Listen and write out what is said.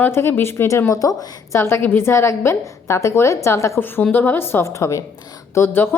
15 থেকে 20 মিনিটের মতো চালটাকে ভিজায় রাখবেন, তাতে করে চালটা খুব সুন্দরভাবে সফট হবে। তো যখন